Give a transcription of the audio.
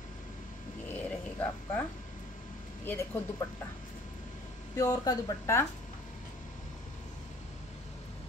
ये रहेगा आपका, ये देखो दुपट्टा, प्योर का दुपट्टा।